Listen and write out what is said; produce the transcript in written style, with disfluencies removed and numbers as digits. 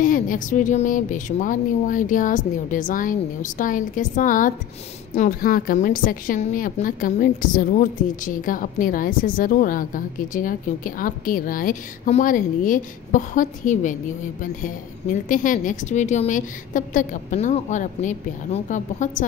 हैं next video में बेशुमार new ideas, new design, new style के साथ। और हाँ, कमेंट सेक्शन में अपना कमेंट ज़रूर दीजिएगा, अपनी राय से ज़रूर आगाह कीजिएगा, क्योंकि आपकी राय हमारे लिए बहुत ही वैल्यूएबल है। मिलते हैं नेक्स्ट वीडियो में, तब तक अपना और अपने प्यारों का बहुत सारा।